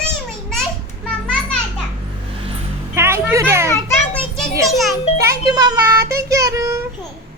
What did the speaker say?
Thank you, Dad. Thank you, Mama. Thank you, Aru.